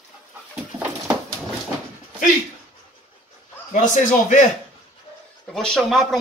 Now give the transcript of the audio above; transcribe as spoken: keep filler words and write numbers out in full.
Fica! Agora vocês vão ver. Eu vou chamar pra